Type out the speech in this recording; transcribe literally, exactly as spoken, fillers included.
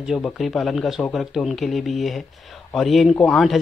जो बकरी पालन का शौक़ रखते हैं उनके लिए भी ये है। और ये इनको आठ।